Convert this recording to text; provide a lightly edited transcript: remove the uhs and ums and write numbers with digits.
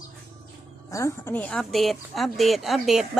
อ่ะ อันนี้อัปเดต อัปเดต อัปเดต